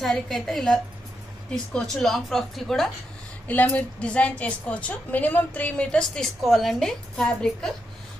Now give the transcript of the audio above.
శారీకి అయితే ఇలా తీసుకోవచ్చు. లాంగ్ ఫ్రాక్కి కూడా ఇలా మీరు డిజైన్ చేసుకోవచ్చు. మినిమం 3 మీటర్స్ తీసుకోవాలండి ఫ్యాబ్రిక్.